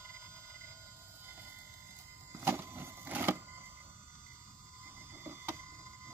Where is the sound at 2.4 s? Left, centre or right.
Right.